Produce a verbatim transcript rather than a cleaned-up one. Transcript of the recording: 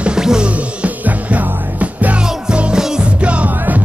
We're that guy down from the sky.